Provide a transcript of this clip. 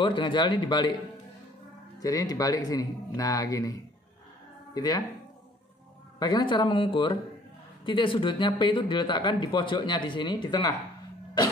Dengan jalan ini dibalik. Jadi ini dibalik ke sini. Nah, gini. Gitu ya. Bagaimana cara mengukur? Titik sudutnya P itu diletakkan di pojoknya di sini, di tengah.